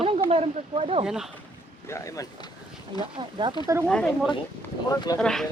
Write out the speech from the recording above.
Anong gamay ram kagkuha do? Yan o. Ya, ay man. Ay, dato tarong mo kay murag. Tara.